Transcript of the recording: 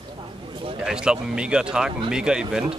Ja, ich glaube, ein mega Tag, ein mega Event.